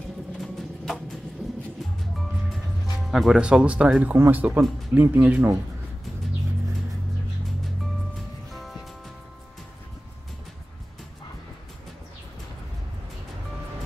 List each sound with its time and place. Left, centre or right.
0.4 s a sound: centre
3.1 s speech: centre; by 5.5 s right
8.5 s music: centre